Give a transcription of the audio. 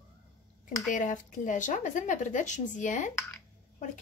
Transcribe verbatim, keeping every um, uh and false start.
كنديرها في الثلاجة، مازال ما برداتش مزيان. ولكن.